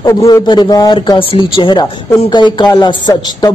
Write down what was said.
ओबेरॉय परिवार का असली चेहरा, उनका एक काला सच तब।